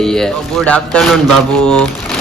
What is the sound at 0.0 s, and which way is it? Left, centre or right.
Speech, centre.